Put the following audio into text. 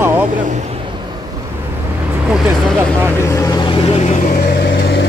Obra de contenção das margens do Rio Aricanduva.